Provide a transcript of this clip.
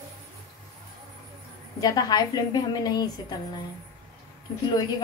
ज़्यादा high flame पे हमें नहीं इसे तलना है, क्योंकि लोहे के।